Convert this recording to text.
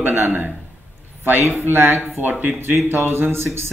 बनाना है। 5,43,600।